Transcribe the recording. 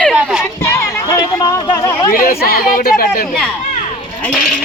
Video song ఒకటి పెట్టండి.